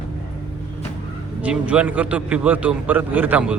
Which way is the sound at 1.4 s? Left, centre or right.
Centre.